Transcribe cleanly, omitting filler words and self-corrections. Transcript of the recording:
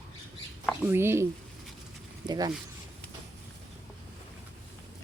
อุ๊ย เดี๋ยวก่อน